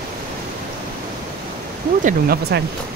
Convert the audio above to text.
Oh, macam ngapa sari.